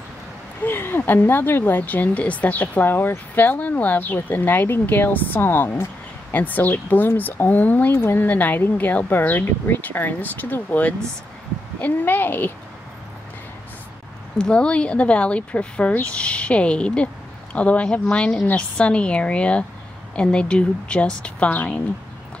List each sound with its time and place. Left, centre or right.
0.7 s speech: left
14.4 s speech: centre